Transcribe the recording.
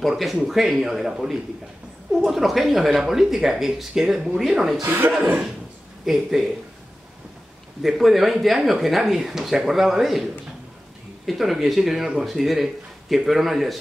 Porque es un genio de la política. Hubo otros genios de la política que murieron exiliados después de 20 años que nadie se acordaba de ellos. Esto no quiere decir que yo no considere que Perón haya